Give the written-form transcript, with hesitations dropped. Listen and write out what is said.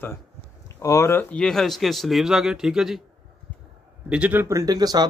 है। और ये है इसके स्लीव्स आगे, ठीक है जी, डिजिटल प्रिंटिंग के साथ।